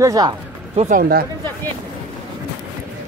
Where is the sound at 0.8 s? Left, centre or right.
Right.